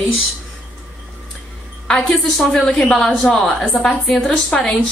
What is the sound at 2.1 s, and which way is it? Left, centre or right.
A woman's voice, centre.